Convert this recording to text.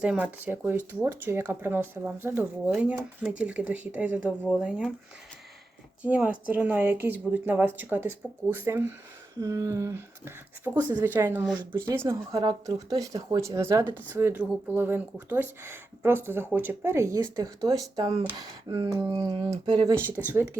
Займатися якоюсь творчою, яка приносить вам задоволення, не тільки дохід, а й задоволення. Тіньова сторона, якісь будуть на вас чекати спокуси. Спокуси, звичайно, можуть бути різного характеру. Хтось захоче зрадити свою другу половинку, хтось просто захоче переїсти, хтось там перевищити швидкість.